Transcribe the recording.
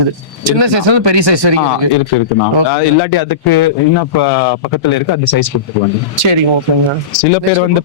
சின்ன சைஸ் வந்து பெரிய சைஸ் வரைக்கும் இருக்கு. இருக்குண்ணா. இல்லாட்டி அதுக்கு இன்னும் பக்கத்துல இருக்கு, அந்த சைஸ் கொடுத்துருவாங்க. சரிங்க, ஓகேங்க. சில பேர் வந்து.